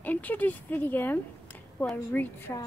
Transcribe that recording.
Introduce video, well, retry.